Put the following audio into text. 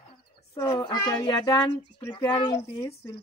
So after we are done preparing this, we'll